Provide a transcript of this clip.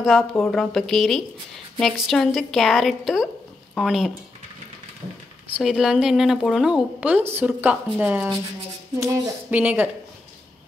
போடுறோம் இப்போ கீரி. நெக்ஸ்ட் வந்து carrot, onion. So இதில் வந்து என்னென்ன போடணும்னா உப்பு, சுருக்கா, இந்த வினேகர்.